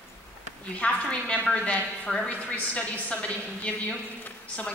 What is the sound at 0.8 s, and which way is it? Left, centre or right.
A woman's voice, left.